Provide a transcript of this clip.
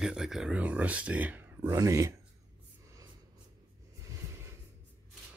Get like a real rusty, runny.